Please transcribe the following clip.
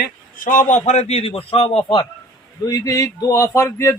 সব অফারে দিয়ে দিব, সব অফার, দুই অফার দিয়ে।